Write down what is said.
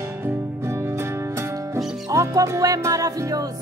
Ó, como é maravilhoso.